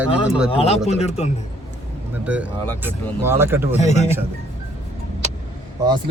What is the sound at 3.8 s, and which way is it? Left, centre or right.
Speech, left.